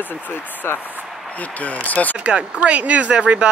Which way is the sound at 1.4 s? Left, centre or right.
Left.